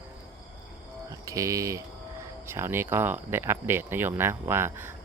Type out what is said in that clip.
โอเค เช้านี้ก็ได้อัปเดตนะโยมนะว่า